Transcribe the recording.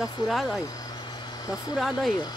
Tá furado aí. Tá furado aí, ó.